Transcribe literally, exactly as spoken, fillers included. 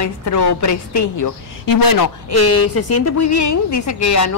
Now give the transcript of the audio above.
Nuestro prestigio. Y bueno, eh, se siente muy bien, dice que anoche